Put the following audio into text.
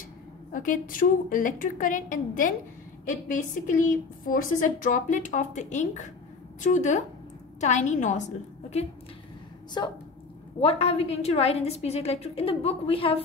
okay, through electric current, and then it basically forces a droplet of the ink through the tiny nozzle. Okay, so what are we going to write in this piezoelectric? In the book we have